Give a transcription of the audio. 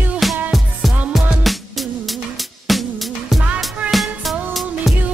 You had someone new. My friend told me you.